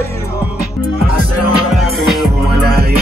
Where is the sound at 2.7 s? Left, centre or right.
Right.